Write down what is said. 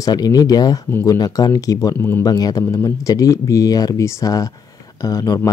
Saat ini dia menggunakan keyboard mengembang ya teman-teman. Jadi biar bisa normal.